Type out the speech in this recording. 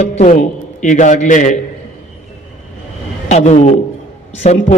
ಇವತ್ತು ಈಗಾಗಲೇ ಅದು ಸಂಪೂರ್ಣ.